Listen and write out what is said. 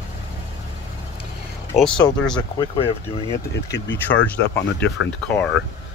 Also, there's a quick way of doing it. It can be charged up on a different car.